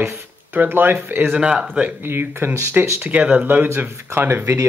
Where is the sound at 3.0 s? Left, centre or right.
Right.